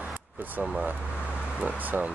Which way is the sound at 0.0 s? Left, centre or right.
Right.